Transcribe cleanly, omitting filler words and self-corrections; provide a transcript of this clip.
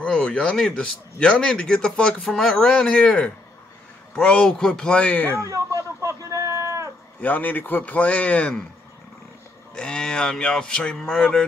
Bro, y'all need to get the fuck from right around here. Bro, quit playing. Y'all need to quit playing. Damn, y'all straight murdered.